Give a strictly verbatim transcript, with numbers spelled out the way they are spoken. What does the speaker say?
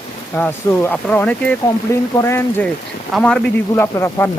So আপনারা অনেকে complain করেন যে আমার ভিডিওগুলো আপনারা পান না।